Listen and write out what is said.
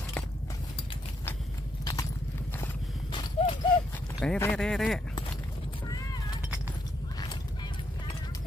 Té té té té.